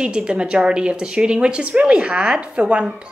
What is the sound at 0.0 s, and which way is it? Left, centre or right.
Speech, centre.